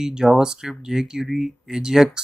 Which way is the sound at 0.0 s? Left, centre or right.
Centre.